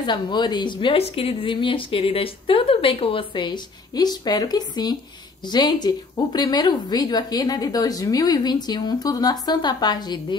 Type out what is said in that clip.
Meus amores, meus queridos e minhas queridas, tudo bem com vocês? Espero que sim. Gente, o primeiro vídeo aqui, né, de 2021, tudo na santa paz de Deus.